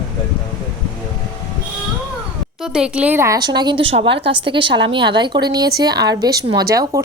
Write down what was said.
তো দেখলেই রায়াসোনা কিন্তু সবার কাছ থেকে সালামি আদায় করে নিয়েছে আর বেশ মজাও।